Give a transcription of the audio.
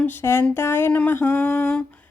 శాంతాయ నమః.